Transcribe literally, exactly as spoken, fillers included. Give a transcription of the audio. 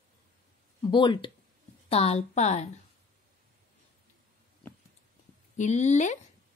Bolt தாழ்பால். இல்லு.